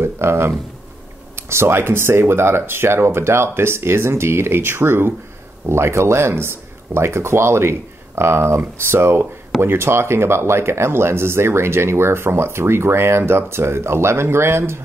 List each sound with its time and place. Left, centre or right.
0.0 s speech: right